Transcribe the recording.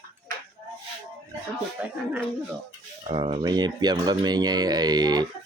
เพิ่นสิไปทางนั้นอยู่ดอก เออ แม่ใหญ่เปี่ยมกับแม่ใหญ่ไอ้